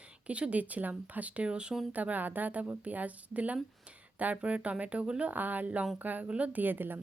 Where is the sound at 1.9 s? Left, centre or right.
Right.